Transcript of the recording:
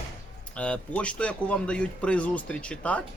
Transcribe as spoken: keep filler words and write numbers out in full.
е, почту, яку вам дають при зустрічі, так.